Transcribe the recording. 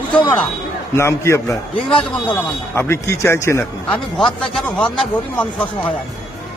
কুচোমারা। নাম কি আপনার? ইংরাজ মন্ডল আমার নাম। আপনি কি চাইছেন এখন? আমি ঘর চাইছি, আমার ঘর না, গরিব মানুষ অসহায় আমি।